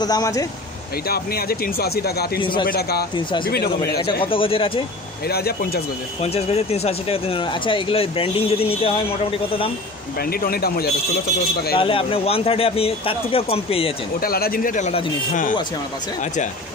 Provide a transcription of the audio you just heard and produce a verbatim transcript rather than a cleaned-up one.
দাম আছে? এইটা আপনি আছে তিনশো আশি টাকা, তিনশো নব্বই টাকা, তিনশো আশি বিভিন্ন রকমের। এটা কত গজের আছে? এটা আছে পঞ্চাশ গজের। পঞ্চাশ গজের তিনশো আশি টাকা, তিনশো। আচ্ছা, এগুলো ব্র্যান্ডিং যদি নিতে হয় মোটামুটি কত দাম? ব্র্যান্ডেড অনেক দাম হয়ে যাবে, ষোলো সতেরোশো টাকা। তাহলে আপনি ওয়ান থার্ডে আপনি তার থেকেও কম পেয়ে যাচ্ছেন। ওটা আলাদা জিনিস, এটা আলাদা জিনিস। হ্যাঁ। ওটাও আছে আমার কাছে। আচ্ছা।